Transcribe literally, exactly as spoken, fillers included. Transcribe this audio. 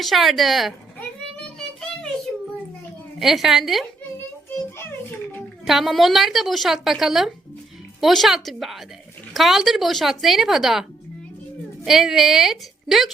Başardı. Öbürünü demişim bunları. Efendim? Öbürünü demişim bunları. Tamam, onları da boşalt bakalım. Boşalt. Kaldır, boşalt Zeynep Ada. Evet. Dök.